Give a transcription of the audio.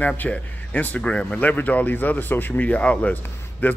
Snapchat, Instagram, and leverage all these other social media outlets. There's